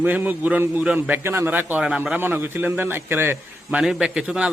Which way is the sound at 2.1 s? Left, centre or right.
Right.